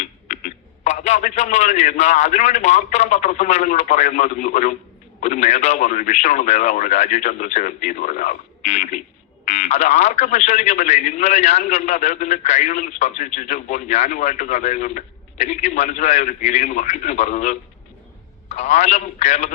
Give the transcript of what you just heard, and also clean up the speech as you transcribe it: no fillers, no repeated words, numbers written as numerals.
അപ്പൊ അത് അഭിസംബോധന ചെയ്യുന്ന, അതിനുവേണ്ടി മാത്രം പത്രസമ്മേളനങ്ങളോട് പറയുന്ന ഒരു ഒരു ഒരു നേതാവാണ്, ഒരു വിഷനുള്ള നേതാവാണ് രാജീവ് ചന്ദ്രശേഖർ ജി എന്ന് പറയുന്ന ആൾ. വ്യക്തി. അത് ആർക്കും നിഷേധിക്കാൻ പറ്റില്ല. ഇന്നലെ ഞാൻ കണ്ട അദ്ദേഹത്തിന്റെ കൈകളിൽ സ്പർശിച്ചപ്പോൾ ഞാനുമായിട്ട് അദ്ദേഹം കണ്ട് എനിക്ക് മനസ്സിലായ ഒരു ഫീലിംഗ് എന്ന് പറഞ്ഞത്, കാലം കേരളത്തിൽ.